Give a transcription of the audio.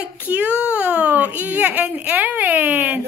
Cute! Iya and Erin.